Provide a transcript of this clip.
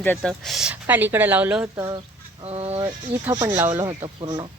जातं. काल इकडं लावलं होतं, इथं पण लावलं होतं पूर्ण.